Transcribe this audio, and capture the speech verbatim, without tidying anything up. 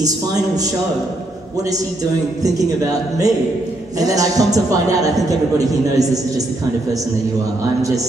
His final show, what is he doing thinking about me? And then I come to find out, I think everybody here knows this is just the kind of person that you are. I'm just.